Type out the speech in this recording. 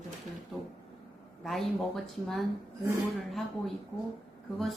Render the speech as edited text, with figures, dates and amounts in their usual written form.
이렇게 또 나이 먹었지만 공부를 하고 있고 그것.